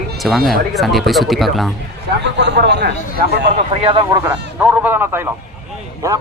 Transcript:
சரி வாங்க, சந்தையை போய் சுற்றி பார்க்கலாம். சாம்பிள் போட்டு போகிறவங்க சாம்பிள் பார்க்க ஃப்ரீயாக தான் கொடுக்குறேன். 100 ரூபாய் தானே தைலம்.